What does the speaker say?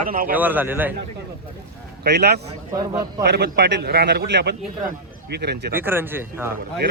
व्यवहार झालेला आहे. कैलास परबत पाटील, राहणार कुठले आपण? विक्रांचे. विक्रांचे हा.